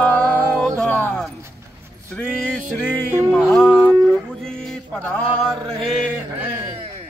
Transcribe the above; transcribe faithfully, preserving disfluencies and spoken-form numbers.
सावधान, श्री श्री महाप्रभु जी पधार रहे हैं।